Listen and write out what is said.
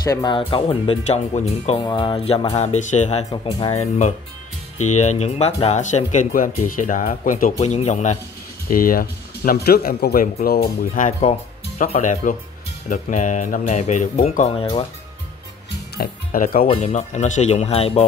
Xem cấu hình bên trong của những con Yamaha BC2002M. Thì những bác đã xem kênh của em thì sẽ đã quen thuộc với những dòng này. Thì năm trước em có về một lô 12 con rất là đẹp luôn. Đợt này năm này về được 4 con nha các bác. Đây là cấu hình em nó sử dụng hai bo.